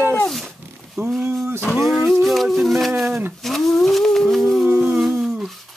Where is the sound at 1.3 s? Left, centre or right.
Right.